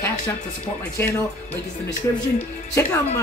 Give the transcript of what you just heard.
Cash App to support my channel. Link is in the description. Check out my